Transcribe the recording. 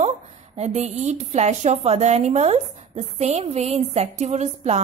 They eat flesh of other animals. The same way insectivorous